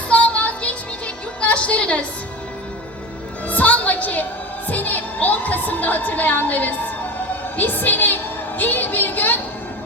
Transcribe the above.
Asla vazgeçmeyecek yurttaşlarınız. Sanma ki seni 10 Kasım'da hatırlayanlarız. Biz seni değil bir gün,